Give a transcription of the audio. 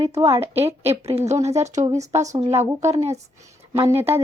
वाढ 1 एप्रिल 2024पासून लागू करण्यास मान्यता.